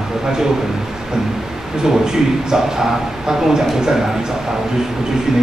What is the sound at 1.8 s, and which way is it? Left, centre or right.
Speech, centre.